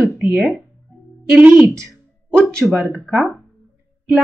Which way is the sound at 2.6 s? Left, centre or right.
Centre.